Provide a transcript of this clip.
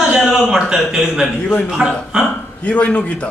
ಜಾಲವಾಗಿ ಮಾಡ್ತಾರೆ ತೆಲುಗಿನಲ್ಲಿ. ಹೀರೋಯಿನ್ ಗೀತಾ.